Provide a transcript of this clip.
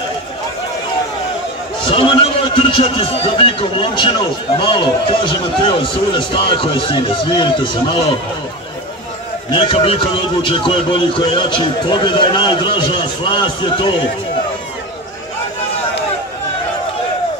Samo nemoj trčati za bikom, momčino, malo, kaže Mateo Sudes, tako je sine, smirite se malo. Neka bikovi odluče ko je bolji, ko je jači, pobjeda je najdraža, slast je to.